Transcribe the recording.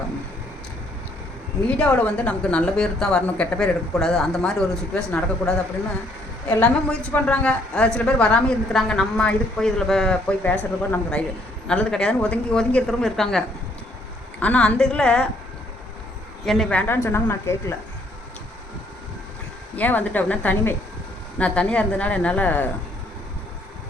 மீடியாவில் வந்து நமக்கு நல்ல பேர் தான் வரணும், கெட்ட பேர் எடுக்கக்கூடாது, அந்த மாதிரி ஒரு சுச்சுவேஷன் நடக்கக்கூடாது அப்படின்னு எல்லாமே முயற்சி பண்ணுறாங்க. சில பேர் வராமல் இருந்துக்கிறாங்க. நம்ம இதுக்கு போய் இதில் போய் பேசுகிறது கூட நமக்கு நல்லது கிடையாதுன்னு ஒதுங்கி ஒதுங்கி இருக்கிறவங்க இருக்காங்க. ஆனால் அந்த இதில் என்னை வேண்டான்னு சொன்னாங்க, நான் கேட்கல. ஏன் வந்துட்டேன் அப்படின்னா தனிமை. நான் தனியாக இருந்ததுனால என்னால்.